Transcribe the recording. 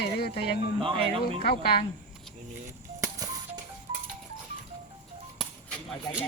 หรือทะแยงมุมไอ้ลูกเข้ากลาง ไม่มี